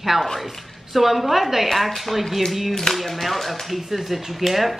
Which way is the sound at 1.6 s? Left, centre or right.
Centre.